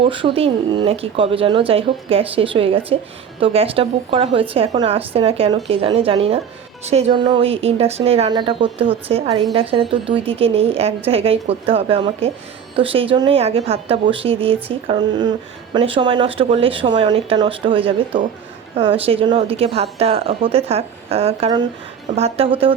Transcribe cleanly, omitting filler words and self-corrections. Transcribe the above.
পরশু দিন নাকি কবে যেন, যাই হোক গ্যাস শেষ হয়ে গেছে। তো গ্যাসটা বুক করা হয়েছে, এখন আসছে না কেন কে জানে, জানি না। সেই জন্য ওই ইন্ডাকশানে রান্নাটা করতে হচ্ছে। আর ইন্ডাকশানে তো দুই দিকে নেই, এক জায়গায় করতে হবে আমাকে। তো সেই জন্যই আগে ভাতটা বসিয়ে দিয়েছি, কারণ মানে সময় নষ্ট করলে সময় অনেকটা নষ্ট হয়ে যাবে। তো সেই জন্য ওদিকে ভাতটা হতে থাক, কারণ ভাতটা হতে হতে।